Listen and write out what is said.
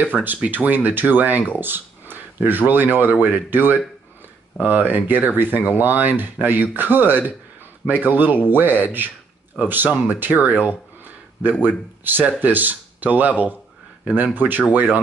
Difference between the two angles. There's really no other way to do it and get everything aligned. Now you could make a little wedge of some material that would set this to level and then put your weight on.